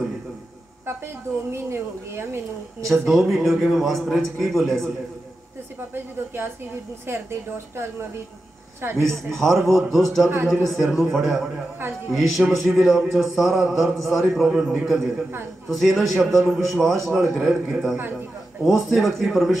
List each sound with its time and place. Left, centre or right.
1.5 s speech: right
2.8 s speech: centre
5.9 s speech: right
9.0 s speech: centre